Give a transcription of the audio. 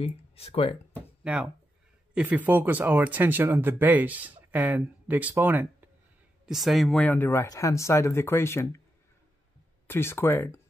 Squared. Now, if we focus our attention on the base and the exponent, the same way on the right-hand side of the equation, 3 squared.